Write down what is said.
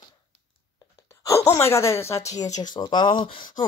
Oh my god, that is a THX logo. Oh.